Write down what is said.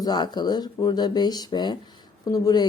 A kalır. Burada 5B. Bunu buraya